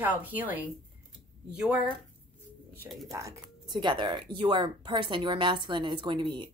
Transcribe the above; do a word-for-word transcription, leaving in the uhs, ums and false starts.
Child healing, your, let me show you back together, your person, your masculine is going to be